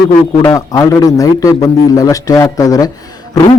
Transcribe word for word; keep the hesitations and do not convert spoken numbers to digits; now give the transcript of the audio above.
ಕೂಡ ಆಲ್ರೆಡಿ ನೈಟೇ ಬಂದು ಇಲ್ಲೆಲ್ಲ ಸ್ಟೇ ಆಗ್ತಾ ಇದ್ದಾರೆ. ರೂಮ್.